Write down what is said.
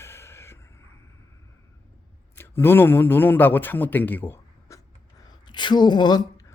눈 오면 눈 온다고 차 못 댕기고, 추우면